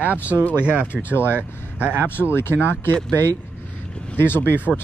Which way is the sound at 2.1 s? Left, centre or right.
Left.